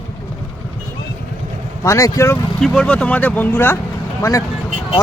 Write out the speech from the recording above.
মানে কি বলবো তোমাদের বন্ধুরা, মানে।